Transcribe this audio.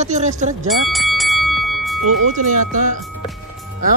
Ito yung restaurant, Jack. Oo, ito na yata. Ah,